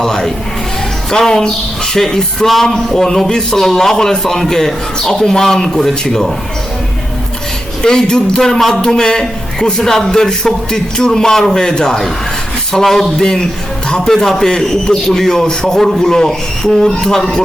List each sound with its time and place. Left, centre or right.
0.0 s speech: centre
1.9 s speech: centre
7.8 s speech: centre